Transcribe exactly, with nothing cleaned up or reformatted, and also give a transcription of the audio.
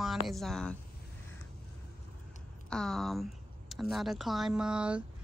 One is a um, another climber.